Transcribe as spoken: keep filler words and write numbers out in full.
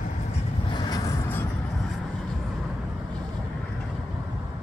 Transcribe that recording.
(no speech)